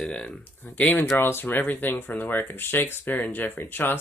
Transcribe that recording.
In. Gaiman draws from everything from the work of Shakespeare and Geoffrey Chaucer.